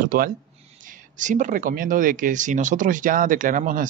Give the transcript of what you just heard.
Virtual. Siempre recomiendo de que si nosotros ya declaramos